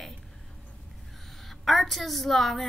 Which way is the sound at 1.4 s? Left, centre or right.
Centre.